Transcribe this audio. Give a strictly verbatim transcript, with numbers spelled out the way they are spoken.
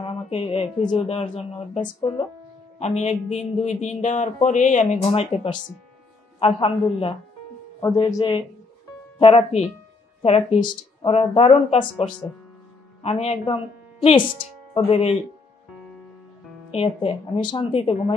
আমাকে ফিজিও দেওয়ার জন্য অ্যাডভাইস করলো। আমি একদিন দুই দিন দেওয়ার পরেই আমি ঘুমাইতে পারছি, আলহামদুলিল্লাহ। ওদের যে থেরাপি থেরাপিস্ট ওরা দারুণ কাজ করছে। আমি একদম প্লিজড ওদের এই ইয়েতে, আমি শান্তিতে ঘুমাই।